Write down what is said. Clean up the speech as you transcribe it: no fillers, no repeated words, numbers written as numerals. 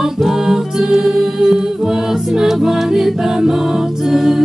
Emporte, voir si ma voix n'est pas morte.